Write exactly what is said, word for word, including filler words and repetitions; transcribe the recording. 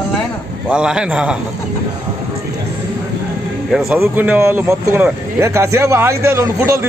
వాళ్ళ ఆయన. ఇక్కడ చదువుకునే వాళ్ళు మొత్తం కూడా ఏ కాసేపు ఆగితే రెండు ఫోటోలు.